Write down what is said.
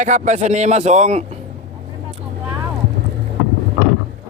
ครับไปรษณีย์มาส่ง มาส่งเรา